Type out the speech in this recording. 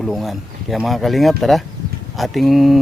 Tulungan. Kaya mga kalingap, tara, ating